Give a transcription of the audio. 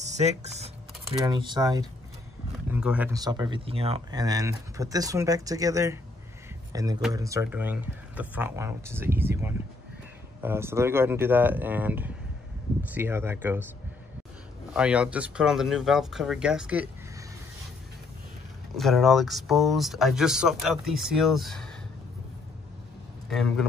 6, 3 on each side, and go ahead and swap everything out, and then put this one back together, and then go ahead and start doing the front one, which is the easy one. So let me go ahead and do that and see how that goes. All right, y'all, just put on the new valve cover gasket. Got it all exposed. I just swapped out these seals, and I'm gonna